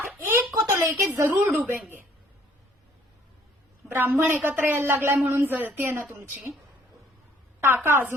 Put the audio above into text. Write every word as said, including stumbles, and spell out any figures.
एक को तो लेके जरूर डुबेंगे. ब्राह्मण एकत्र यायला लागलाय म्हणून जळतीये ना तुमची? टाका अजून.